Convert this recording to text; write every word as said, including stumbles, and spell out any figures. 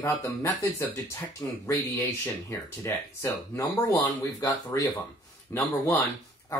About the methods of detecting radiation here today. So number one, we've got three of them. Number one,